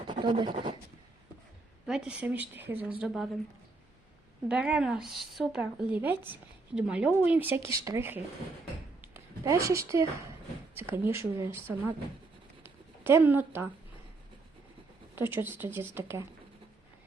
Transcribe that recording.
Добре. Давайте самі штрихи зараз додамо. Беремо наш супер олівець і домальовуємо всякі штрихи. Перший штрих — це, звісно, вже сама темнота. То що це тоді таке?